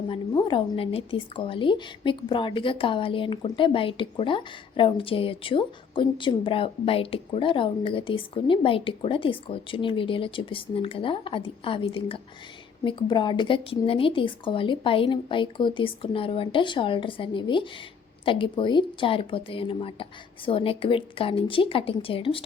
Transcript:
మనము రౌండ్ అనేది తీసుకోవాలి. మీకు బ్రాడ్గా కావాలి అనుకుంటే బయటికి కూడా రౌండ్ చేయొచ్చు. కొంచెం బయటికి కూడా రౌండ్గా తీసుకుని బయటికి కూడా తీసుకోవచ్చు. నేను వీడియోలో చూపిస్తున్నాను కదా, అది ఆ విధంగా మీకు బ్రాడ్గా కిందనే తీసుకోవాలి. పైన పైకి తీసుకున్నారు అంటే షోల్డర్స్ అనేవి తగ్గిపోయి జారిపోతాయి అన్నమాట. So neck width కానించి కటింగ్ చేయడం.